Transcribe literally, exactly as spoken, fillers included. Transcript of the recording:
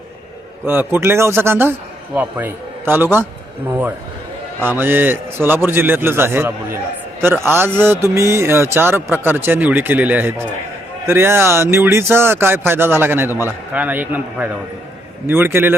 अ, कुठल्या गावचा कांदा? वापळे. तालुका? मोहोळ. हा, म्हणजे सोलापूर जिल्ह्यातलंच आहे. सोलापूर जिल्हा. तर आज तुम्ही अ, चार प्रकारच्या निवडी केलेल्या आहेत. हो. तर या निवडीचा काय फायदा झाला का नाही तुम्हाला? काय नाही, एक नंबर फायदा होतो. निवड केलेल्या.